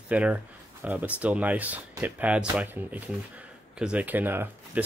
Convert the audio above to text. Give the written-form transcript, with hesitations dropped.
Thinner, but still nice hip pad, so because it can, this.